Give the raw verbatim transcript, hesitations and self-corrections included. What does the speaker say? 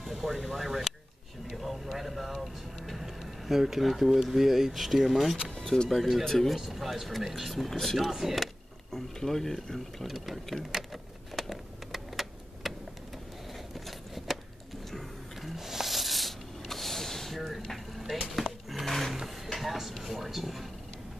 According to my records, he should be home right about. I have it connected with via H D M I to the back of the T V. Surprise for Mitch. So you can see, unplug it and plug it back in. Okay. Security, banking, passport.